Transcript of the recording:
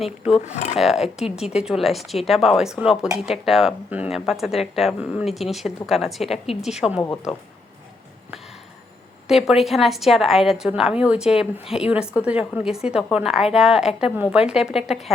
একটু কিডজিতে চলে আসছি। এটা বাবা স্কুলের অপোজিট একটা বাচ্চাদের একটা মানে জিনিসের দোকান আছে, এটা কিডজি সম্ভবত। তো এরপর এখানে আসছি আর আয়রার জন্য আমি ওই যে ইউনেস্কোতে যখন গেছি তখন আয়রা একটা মোবাইল টাইপের একটা।